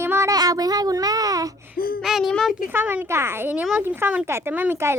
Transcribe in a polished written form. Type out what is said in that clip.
นีโม่ได้เอาไปให้คุณแม่ แม่นีโม่กินข้าวมันไก่นีโม่กินข้าวมันไก่แต่ไม่มีไก่